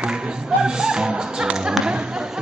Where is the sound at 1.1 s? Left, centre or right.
Centre.